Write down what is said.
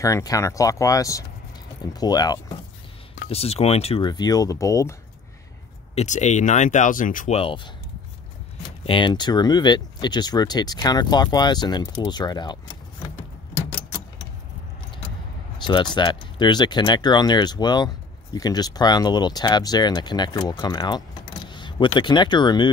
Turn counterclockwise and pull out. This is going to reveal the bulb. It's a 9012. And to remove it, it just rotates counterclockwise and then pulls right out. So that's that. There's a connector on there as well. You can just pry on the little tabs there and the connector will come out. With the connector removed,